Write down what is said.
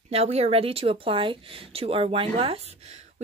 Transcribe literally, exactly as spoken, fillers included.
Now we are ready to apply to our wine glass.